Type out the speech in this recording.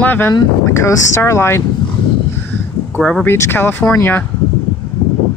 11, the Coast Starlight, Grover Beach, California.